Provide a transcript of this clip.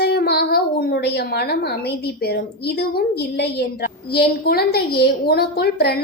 நிச்சயமாக உன்னுடைய மனம் அமைதி பெறும். இதுவும் இல்லை என்றால் என் குழந்தையே, உனக்குள்.